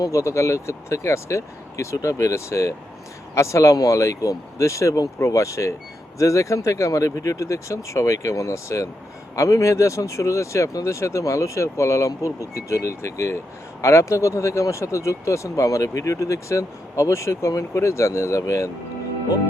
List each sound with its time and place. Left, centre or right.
0.0 s speech: left